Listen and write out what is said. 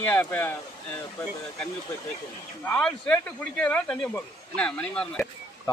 4 சேட்டு குடிக்கிறதுனால தண்ணியை போடணும். என்ன மணிமாறன்?